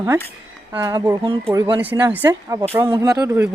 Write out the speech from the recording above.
নহয়, বৰষুণ পৰিব নিচিনা হৈছে আৰু বতৰৰ মহিমাটো ধৰিব।